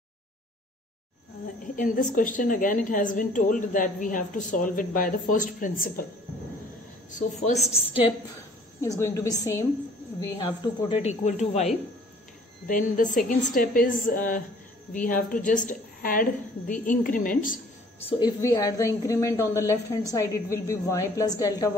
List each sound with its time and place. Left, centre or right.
1.8 s a woman's voice: left
7.2 s speech: left
8.8 s a woman's voice: centre; by 17.6 s left
18.0 s a woman's voice: centre